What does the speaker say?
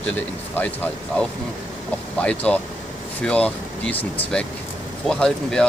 In Freital brauchen, auch weiter für diesen Zweck vorhalten werden.